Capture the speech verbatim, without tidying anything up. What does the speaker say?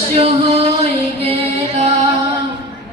হয়ে গেলাম।